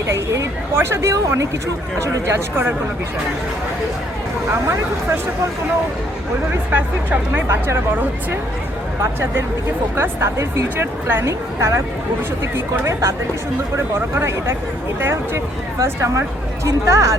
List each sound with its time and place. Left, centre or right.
0.8 s a woman's voice: right
4.6 s speech: right
6.7 s speech: right
7.4 s a woman's voice: right
9.9 s a woman's voice: right
12.8 s a woman's voice: right
15.8 s speech: right